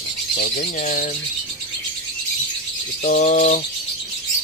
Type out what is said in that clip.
So, ganyan. Ito,